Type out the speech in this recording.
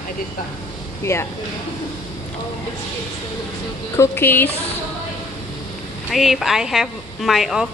I did that. Yeah. Oh, biscuits, they look so good. Cookies. If I have my off.